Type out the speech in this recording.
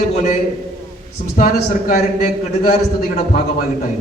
പോലെ സംസ്ഥാന സർക്കാരിന്റെ കെടുകാര്യസ്ഥതയുടെ ഭാഗമായിട്ടായിരുന്നു.